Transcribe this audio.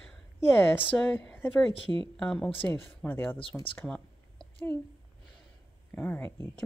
Yeah, so they're very cute. I'll see if one of the others wants to come up. Hey. Alright, you come.